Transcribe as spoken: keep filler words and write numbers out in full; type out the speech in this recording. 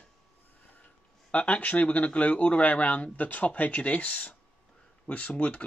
Uh, actually, we're gonna glue all the way around the top edge of this with some wood glue.